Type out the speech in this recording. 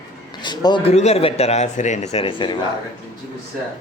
ఓ గురువుగారు పెట్టారా? సరే అండి, సరే సరే. అరగంట నుంచి కూర్చా.